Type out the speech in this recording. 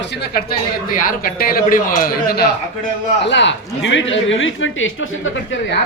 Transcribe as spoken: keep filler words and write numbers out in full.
ವರ್ಷದಿಂದ ಕಟ್ತಾ ಇದಾರೆ ಅಂತ ಯಾರು ಕಟ್ಟೇ ಇಲ್ಲ ಬಿಡಿ ಮ- ಇದನ್ನ. ಆ ಕಡೆ ಎಲ್ಲ. ಅಲ್ಲ, ರಿವಿಟ್ಮೆಂಟ್ ಎಷ್ಟು ವರ್ಷದಿಂದ ಕಟ್ತಾರೆ ಯಾರು?